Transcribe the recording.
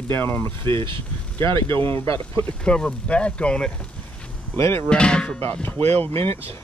Down on the fish, got it going. We're about to put the cover back on it, let it ride for about 12 minutes.